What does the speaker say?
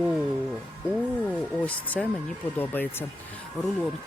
О, ось це мені подобається. Рулон.